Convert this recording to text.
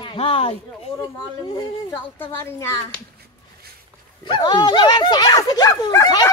হ্যাঁ। ওরম হলে মুই চলতে পারি না। ও এবার চাই আছে কিন্তু।